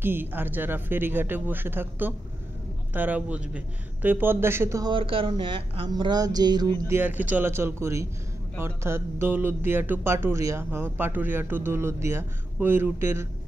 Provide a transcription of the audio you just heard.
কি, আর যারা ফেরিঘাটে বসে থাকতো তারা বুঝবে। তো এই পদ্মা সেতু হওয়ার কারণে আমরা যেই রুট দিয়ে আর কি চলাচল করি, অর্থাৎ দৌলতদিয়া টু পাটুরিয়া বা পাটুরিয়া টু দৌলতদিয়া, ওই রুটের।